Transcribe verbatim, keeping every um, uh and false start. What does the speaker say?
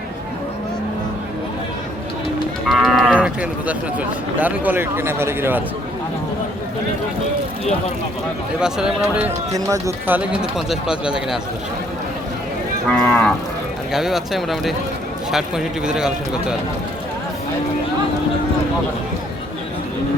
এটা একটা কিন্তু বোঝাশোনা চলছে। দারুণ কোয়ালিটি কেনা ফেলে গিরে বাচ্চা। এই বাচ্চাটা মোটামুটি তিন মাস দুধ খাওয়ালে কিন্তু পঞ্চাশ প্লাস বেচা কিনে আসে দর্শক। আর গাভী বাচ্চা মোটামুটি ষাট পঁয়ষট্টির ভিতরে কালেকশন করতে পারবে।